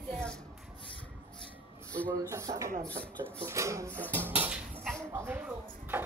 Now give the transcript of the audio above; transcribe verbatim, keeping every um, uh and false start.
Bự bự sắc sắc lên sạch sạch chút lên. Cắn bỏ muối luôn.